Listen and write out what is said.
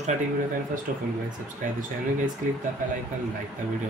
Starting video, friend, first of all guys, subscribe the channel guys, click the bell icon, like the video.